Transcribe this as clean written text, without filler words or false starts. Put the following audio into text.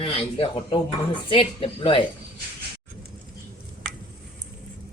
อีกแล้วก็ต้มมันเสร็จเรียบร้อย